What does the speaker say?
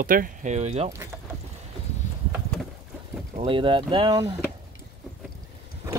Here we go. Lay that down.